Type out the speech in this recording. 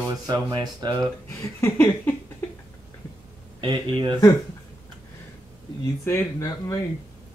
Was so messed up. It is. You said it, not me.